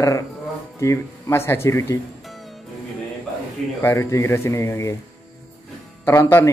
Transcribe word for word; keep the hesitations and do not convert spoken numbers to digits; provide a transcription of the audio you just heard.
Di Mas Haji Rudi. Ini Pak Rudi. Pak Rudi terus ini nggih. Tronton.